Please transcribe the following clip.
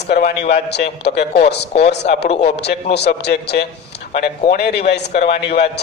કરવાની વાત છે? તો કે કોર્સ. કોર્સ આપણું ઓબ્જેક્ટનું સબ્જેક્ટ છે. અને કોણે રિવાઇઝ કરવાની વાત છે?